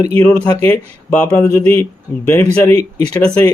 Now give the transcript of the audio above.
Error থাকে বা আপনাদের যদি বেনিফিশিয়ারি স্ট্যাটাসে।